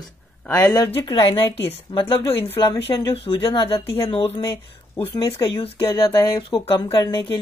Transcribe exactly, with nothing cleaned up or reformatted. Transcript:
Allergic rhinitis मतलब जो inflammation, जो सूजन आ जाती है नोज में, उसमें इसका यूज किया जाता है उसको कम करने के।